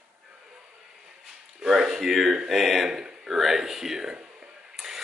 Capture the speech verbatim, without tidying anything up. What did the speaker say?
Right here and right here.